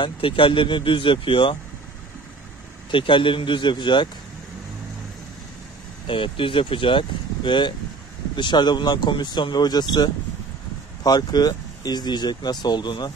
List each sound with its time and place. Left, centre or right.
0.0 s speech: left
2.9 s speech: left
6.0 s speech: left
8.4 s speech: left